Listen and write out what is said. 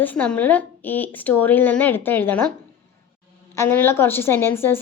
നമ്മൾ ഈ സ്റ്റോറിയിൽ നിന്ന് എടുത്തെഴുതണം. അങ്ങനെയുള്ള കുറച്ച് സെൻറ്റൻസസ്.